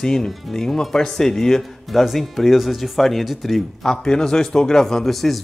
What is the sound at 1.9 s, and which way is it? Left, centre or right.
Speech, centre.